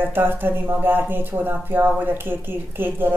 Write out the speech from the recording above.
tartani magát 4 hónapja, hogy a két gyerek.